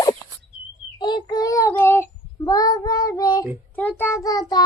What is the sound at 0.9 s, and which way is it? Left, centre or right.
Child singing, centre.